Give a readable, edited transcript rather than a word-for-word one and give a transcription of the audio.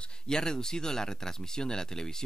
Y ha reducido la retransmisión de la televisión.